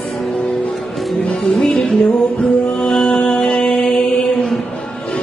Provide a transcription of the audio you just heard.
And committed no crime.